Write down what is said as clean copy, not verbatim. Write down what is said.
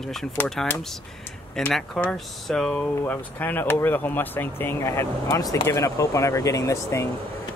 Transmission 4 times in that car, so I was kind of over the whole Mustang thing. I had honestly given up hope on ever getting this thing.